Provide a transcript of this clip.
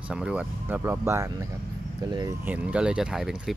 สำรวจรอบๆบ้านนะครับ ก็เลยเห็นก็เลยจะถ่ายเป็นคลิป